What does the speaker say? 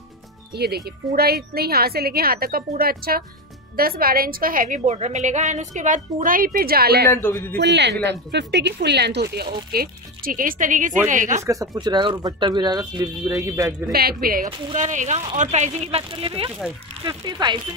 ये देखिए पूरा इतने यहाँ से लेके यहाँ तक का पूरा अच्छा 10-12 इंच का हैवी बॉर्डर मिलेगा। एंड उसके बाद पूरा ही पे जाल है, फुल लेंथ होगी दीदी, फुल लेंथ 50 की फुल लेंथ होती है। ओके ठीक है, इस तरीके से रहेगा। इसका सब कुछ रहेगा, दुपट्टा भी रहेगा, स्लीव भी रहेगी, बैक भी रहेगा, बैक भी रहेगा, पूरा रहेगा। और प्राइसिंग की बात कर ले भैया, 55।